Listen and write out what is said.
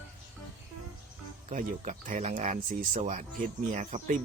ก็อยู่กับไทยลังอานศรีสวัสดิ์เพชรเมียครับได้